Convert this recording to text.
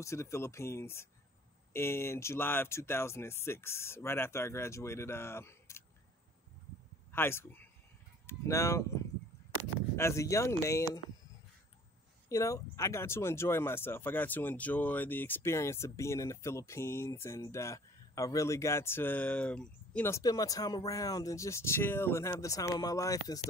To the Philippines in July of 2006, right after I graduated high school. Now, as a young man, I got to enjoy myself. I got to enjoy the experience of being in the Philippines, and I really got to spend my time around and just chill and have the time of my life.